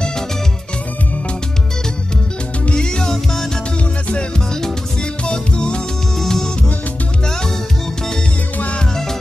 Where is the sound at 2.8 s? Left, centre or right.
Centre.